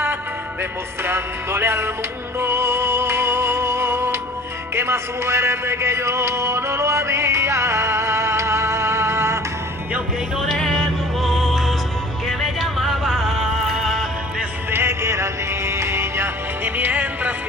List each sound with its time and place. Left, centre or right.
1.0 s music: right
10.3 s music: centre
14.7 s music: right
16.6 s music: right